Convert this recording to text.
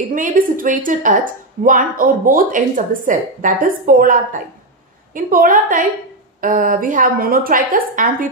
It may be situated at one or both ends of the cell, that is polar type. In polar type, we have monotrichous,